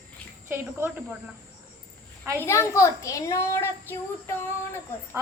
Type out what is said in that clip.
சரி, இப்போ கோட்டு போடலாம். இதான் கோட், என்னோட கியூட்டான கோட்.